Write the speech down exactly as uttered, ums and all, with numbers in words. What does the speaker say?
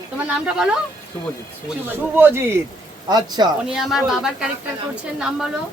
তোমার নামটা বলো। শুভজিৎ। শুভজিৎ, আচ্ছা। উনি আমার বাবার ক্যারেক্টার করছেন, নাম বলো।